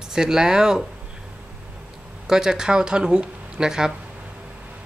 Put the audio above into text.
เสร็จแล้ว ก็จะเข้าท่อนฮุกนะครับ